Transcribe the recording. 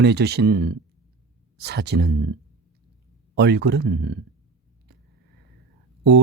보내주신 사진은 얼굴은.